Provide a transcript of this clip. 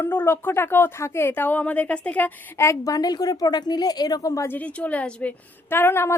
15 লক্ষ টাকাও থাকে, তাও আমাদের কাছ থেকে এক বান্ডেল করে প্রোডাক্ট নিলে এরকম বাজেটই চলে আসবে। কারণ আমাদের।